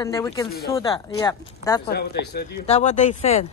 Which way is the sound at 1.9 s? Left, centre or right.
Left.